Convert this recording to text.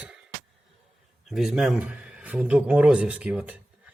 Візьмемо фундук морозівський. От.